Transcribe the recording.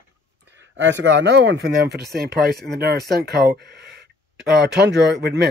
I also got another one from them for the same price in another scent called Tundra with Mint.